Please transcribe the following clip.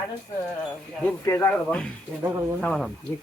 हे पेज लागला बघ. थांबा, थांबा.